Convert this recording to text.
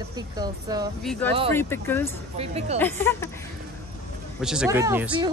The pickles, so we got free pickles. Free pickles. Which is a good news.